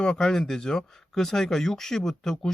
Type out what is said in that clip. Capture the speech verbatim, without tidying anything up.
관련되죠. 그 사이가 육십부터 구십.